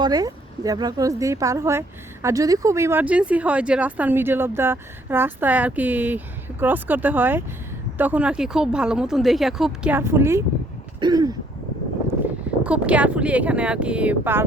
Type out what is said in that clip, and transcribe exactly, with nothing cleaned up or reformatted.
করে, zebra cross দিয়ে পার হয়। আর যদি খুব ইমার্জেন্সি হয় যে রাস্তার middle of the রাস্তায় আর কি ক্রস করতে হয়, তখন আর কি খুব ভালো মতন দেখে খুব কেয়ারফুলি খুব কেয়ারফুলি এখানে আর কি পার।